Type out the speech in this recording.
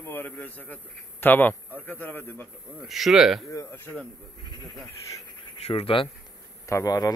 Var biraz sakat. Tamam. Arka tarafa dön bak. Şuraya. Aşağıdan. Şuradan. Tabi aralar.